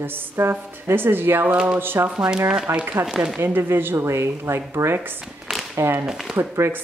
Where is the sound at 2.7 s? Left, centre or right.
Right.